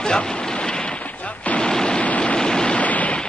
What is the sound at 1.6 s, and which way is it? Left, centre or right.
Machine gun, centre.